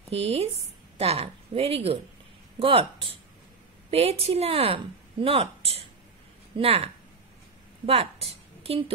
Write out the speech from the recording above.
His, তার। Very good. Goat, পেয়েছিলাম। Not, না। বাট, কিন্তু।